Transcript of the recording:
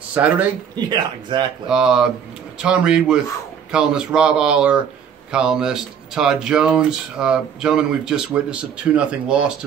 Saturday? Yeah, exactly. Tom Reed with columnist Rob Oller, columnist Todd Jones. Gentlemen, we've just witnessed a 2-0 loss to